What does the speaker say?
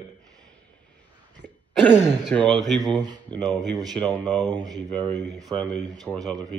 To other people, you know, people she don't know. She's very friendly towards other people.